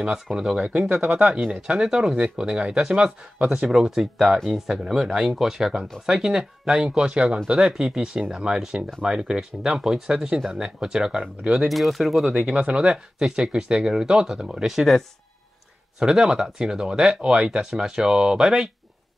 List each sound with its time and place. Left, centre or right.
0.1 s speech: centre
1.0 s speech: right
1.7 s speech: centre
11.7 s speech: centre
12.4 s speech: centre